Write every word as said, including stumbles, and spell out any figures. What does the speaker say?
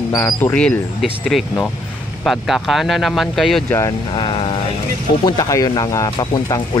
uh, Toril District, no? Pagkakana naman kayo dyan, uh, pupunta kayo ng uh, papuntang